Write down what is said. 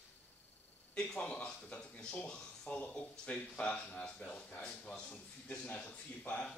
Ik kwam erachter dat ik in sommige gevallen ook twee pagina's bij elkaar, in plaats van vier, dit zijn eigenlijk vier pagina's.